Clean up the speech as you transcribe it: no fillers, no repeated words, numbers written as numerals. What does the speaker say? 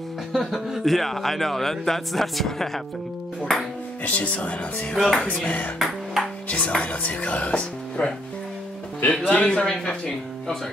Yeah, I know. That's what happened. 14. It's just a little too close, man. Just a little too close. Correct. 15. 11 serving 15. Oh, sorry.